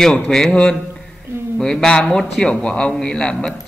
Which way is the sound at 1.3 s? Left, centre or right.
Right.